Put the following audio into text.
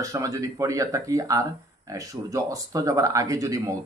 সময় যদি পড়িয়া থাকি আর সূর্য অস্ত যাবার আগে যদি মৌত।